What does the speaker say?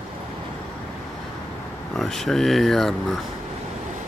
Așa e iarna.